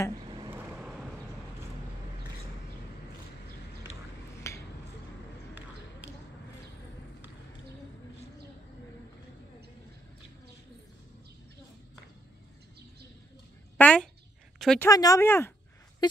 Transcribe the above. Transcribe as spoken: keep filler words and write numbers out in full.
Bye. Chú cho nhỏ bây giờ.